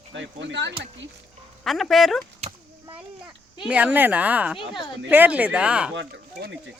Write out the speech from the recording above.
అన్న పేరు? మీ అన్నేనా? పేరు లేదా? ఫోన్ ఇచ్చి.